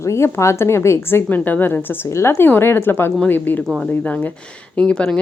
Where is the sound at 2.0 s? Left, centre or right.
Left.